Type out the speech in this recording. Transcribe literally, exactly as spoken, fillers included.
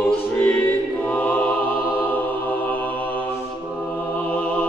Души.